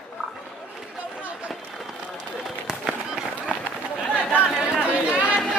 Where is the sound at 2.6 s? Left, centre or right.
Centre.